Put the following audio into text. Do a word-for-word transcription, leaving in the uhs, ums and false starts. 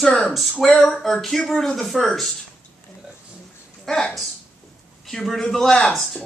Term, square or cube root of the first? X. Cube root of the last?